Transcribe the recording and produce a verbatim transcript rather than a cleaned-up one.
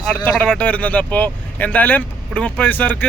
അടുത്ത പടമായിട്ട് വരുന്നത്. അപ്പോൾ എന്തായാലും കുടുംബ പ്രേക്ഷകർക്ക്.